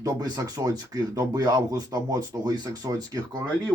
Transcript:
Доби саксонських, доби Августа Моцного і саксонських королів.